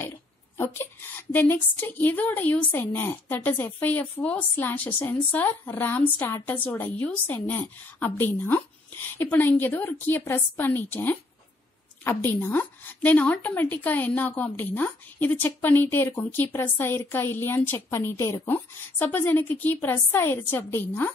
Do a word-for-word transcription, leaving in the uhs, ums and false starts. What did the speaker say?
ஆயிரும். Okay, then next இதோட use என்ன? That is F I F O slash sensor RAM ஸ்டேட்டஸோட use என்ன அப்படின்னா, இப்போ நான் இங்கே ஏதோ ஒரு கீயை ப்ரெஸ் பண்ணிட்டேன் அப்படின்னா தென் ஆட்டோமேட்டிக்கா என்ன ஆகும் அப்படின்னா இது செக் பண்ணிட்டே இருக்கும், கீ ப்ரெஸ் ஆயிருக்கா இல்லையான்னு செக் பண்ணிட்டே இருக்கும். சப்போஸ் எனக்கு கீ ப்ரெஸ் ஆயிருச்சு அப்படின்னா.